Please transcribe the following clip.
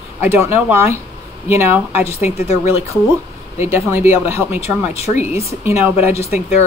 I don't know why, you know, I just think that they're really cool. They'd definitely be able to help me trim my trees, you know, but I just think they're